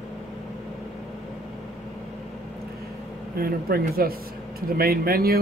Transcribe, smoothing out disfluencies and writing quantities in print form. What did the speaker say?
And it brings us to the main menu.